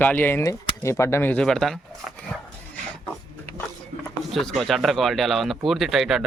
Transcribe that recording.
ఖాళీ అయింది. ఈ పడ్డ మీకు చూపెడతాను, చూసుకోవచ్చు. అడ్డర్ క్వాలిటీ ఎలా ఉంది, పూర్తి టైట్ అడ్డర్.